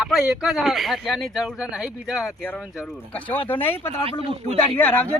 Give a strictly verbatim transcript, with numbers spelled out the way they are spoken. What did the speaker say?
આપણે એક જ હથિયારની જરૂર છે, નહીં બીજા હથિયારોની જરૂર. કશો વાંધો નહીં, પણ તમારે પેલું બુઠ્ઠું દાઢી હરાવજો.